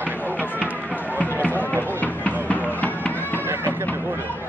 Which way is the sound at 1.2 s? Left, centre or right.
Left.